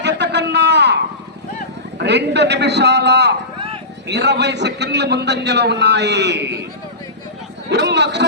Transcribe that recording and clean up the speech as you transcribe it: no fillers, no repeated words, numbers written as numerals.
జత కన్నా 2 నిమిషాల 20 సెకండ్లు ముందంజలో ఉన్నాయి. ఎం.